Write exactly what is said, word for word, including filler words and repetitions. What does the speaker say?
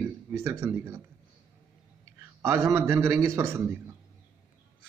विसर्ग संधि कहलाता है। आज हम अध्ययन करेंगे स्वर संधि का।